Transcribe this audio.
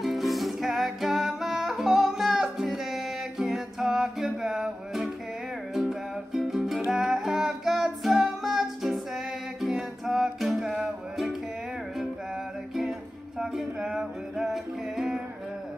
This cat got my whole mouth today. I can't talk about what I care about, but I have got so much to say. I can't talk about what I care about. I can't talk about what I care about.